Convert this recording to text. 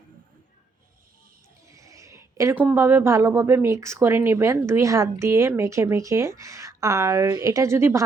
এরকমভাবে ভালোভাবে মিক্স করে নেবেন দুই হাত দিয়ে মেখে মেখে। আর এটা যদি